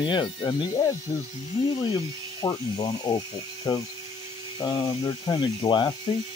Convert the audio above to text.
The edge. And the edge is really important on opals because they're kind of glassy.